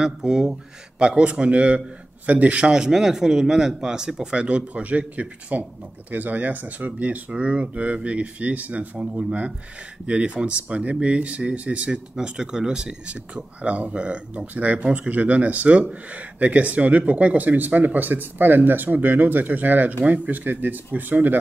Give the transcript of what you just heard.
Pour, par cause qu'on a fait des changements dans le fonds de roulement dans le passé pour faire d'autres projets qu'il n'y a plus de fonds. Donc, la trésorière s'assure bien sûr de vérifier si dans le fonds de roulement, il y a les fonds disponibles et dans ce cas-là, c'est le cas. Alors, donc, c'est la réponse que je donne à ça. La question 2, pourquoi un conseil municipal ne procède-t-il pas à la nomination d'un autre directeur général adjoint puisque les dispositions de